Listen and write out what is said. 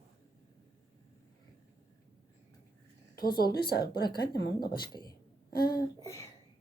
Toz olduysa bırak annem, onu da başka ye. Ha.